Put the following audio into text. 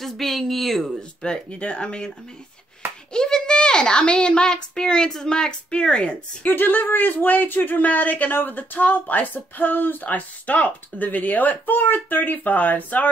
is being used, but you don't, I mean, even then, I mean, my experience is my experience. Your delivery is way too dramatic and over the top. I supposed I stopped the video at 4:35. Sorry.